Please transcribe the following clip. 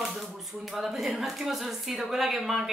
Gusto, quindi vado a vedere un attimo sul sito quella che manca.